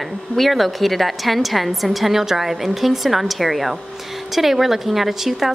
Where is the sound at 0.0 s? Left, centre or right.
Centre.